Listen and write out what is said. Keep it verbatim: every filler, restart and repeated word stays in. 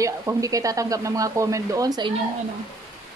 Kung hindi kayo tatanggap ng mga comment doon sa inyong ano.